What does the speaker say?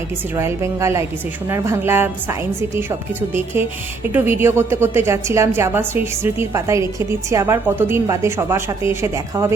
ITC Royal Bengal, ITC Sonar Bangla, Science City সব কিছু দেখে একটু ভিডিও করতে করতে যাচ্ছিলাম যে আবার সেই স্মৃতির পাতায় রেখে দিচ্ছি, আবার কতদিন বাদে সবার সাথে এসে দেখা হবে।